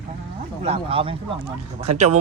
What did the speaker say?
กุหลาบขาวไหม คือลองมัน คันเจ้าบ่